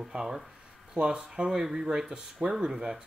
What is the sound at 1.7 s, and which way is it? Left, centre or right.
Speech, right.